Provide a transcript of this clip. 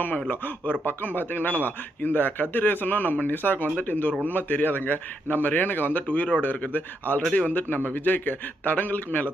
இல்லை. ஒரு பக்கம் பார்த்தீங்கன்னா நம்ம இந்த கதிரேசனும் நம்ம நிஷாவுக்கு வந்துட்டு இந்த ஒரு உண்மை தெரியாதுங்க. நம்ம ரேணுகா வந்துட்டு உயிரோடு இருக்கிறது ஆல்ரெடி வந்துட்டு நம்ம விஜய்க்கு தடங்களுக்கு மேலே.